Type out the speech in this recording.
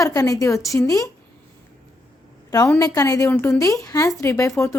Work అనేది వచ్చింది. Round neck అనేది ఉంటుంది. హ్యాండ్స్ 3/4.